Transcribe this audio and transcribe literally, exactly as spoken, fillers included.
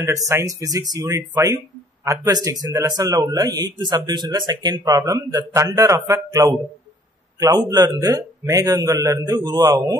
Science physics unit five acoustics இந்த லெசன்ல உள்ள eighth சப்டிவிஷன்ல second problem, the thunder of a cloud. கிளவுட்ல இருந்து, மேகங்கள்ல இருந்து உருவாகும்.